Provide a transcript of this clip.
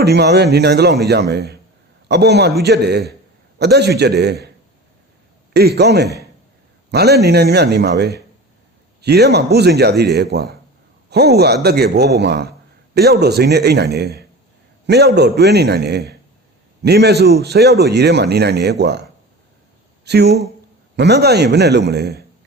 ဒီမှာပဲနေနိုင်တဲ့လောက်နေကြမယ်အပေါ်မှာလူကြက်တယ်အသက်ရှူကြက်တယ်အေးကောင်းတယ်ငါလည်းနေနိုင်သမျှနေမှာပဲရေထဲမှာပိုးစင်ကြသေးတယ်ကွာဟောဟိုကအသက်ကယ်ဘောပေါ်မှာတယောက်တော့ဇိမ်နဲ့အိတ်နိုင်တယ်နှစ်ယောက်တော့တွဲနေနိုင်တယ်နေမယ်ဆိုဆယ်ယောက်တော့ရေထဲမှာနေနိုင်တယ်ကွာစီဟိုမမက်ကရင်ဘယ်နဲ့လုပ်မလဲ။